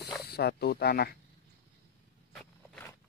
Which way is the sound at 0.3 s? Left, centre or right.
Left.